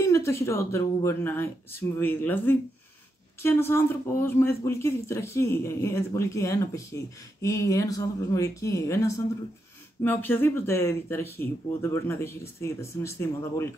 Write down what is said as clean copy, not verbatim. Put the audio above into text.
Είναι το χειρότερο που μπορεί να συμβεί; Δηλαδή, και ένας άνθρωπος με διπολική διαταραχή, ή διπολική 1 π.χ., ή ένας άνθρωπος μοριακή, ένας άνθρωπος με οποιαδήποτε διαταραχή που δεν μπορεί να διαχειριστεί τα συναισθήματα πολύ.